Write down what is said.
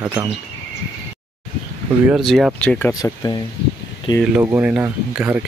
आता हूँ। व्यूअर्स, ये आप चेक कर सकते हैं कि लोगों ने ना घर।